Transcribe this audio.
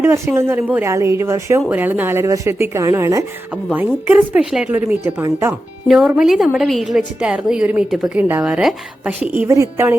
വർഷങ്ങൾ എന്ന് പറയുമ്പോൾ ഒരാൾ 7 വർഷവും ഒരാൾ 4.5 വർഷത്തിൽ കാണുവാണ്. അപ്പോൾ ഭയങ്കര സ്പെഷ്യൽ ആയിട്ടുള്ളൊരു മീറ്റപ്പാണ് കേട്ടോ. നോർമലി നമ്മുടെ വീട്ടിൽ വെച്ചിട്ടായിരുന്നു ഈ ഒരു മീറ്റപ്പ് ഒക്കെ ഉണ്ടാവാറ്. പക്ഷെ ഇവർ ഇത്തവണ